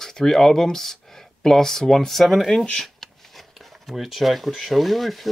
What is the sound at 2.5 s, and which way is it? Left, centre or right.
Speech, centre.